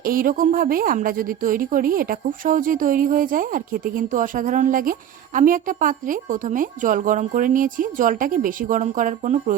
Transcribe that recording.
এইরকমভাবে আমরা যদি তৈরি করি এটা খুব সহজেই তৈরি হয়ে যায় আর খেতে কিন্তু অসাধারণ লাগে। আমি একটা পাত্রে প্রথমে জল গরম করে নিয়েছি। জলটাকে বেশি গরম করার কোনো